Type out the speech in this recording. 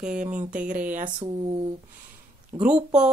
Que me integré a su grupo.